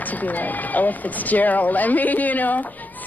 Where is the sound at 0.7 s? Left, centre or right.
Left.